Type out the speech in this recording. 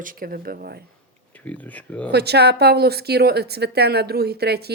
Вибиває. Квіточки, да. Хоча Павловський цвете на другий, третій.